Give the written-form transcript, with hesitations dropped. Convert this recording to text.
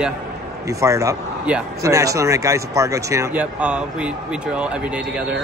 Yeah. You fired up? Yeah. He's a nationally ranked guy. He's a Fargo champ. Yep. We drill every day together.